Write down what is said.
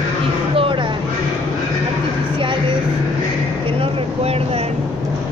Y flora artificiales que nos recuerdan.